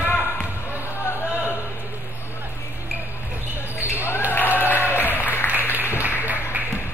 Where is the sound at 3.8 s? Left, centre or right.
Right.